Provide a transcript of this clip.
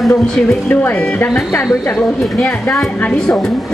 ำรงชีวิตด้วย ดังนั้นการบริจาคโลหิตเนี่ยได้อานิสงส์